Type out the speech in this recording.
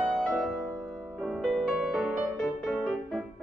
(no speech)